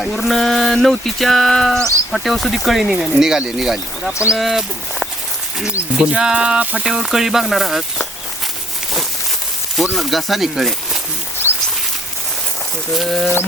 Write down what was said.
पूर्ण नवतीच्या फाट्यावर सुद्धा कळी निघाली. निघाले निघाले. तर आपण तिच्या फाट्यावर कळी बघणार आहात. पूर्ण घसाने कळे. तर.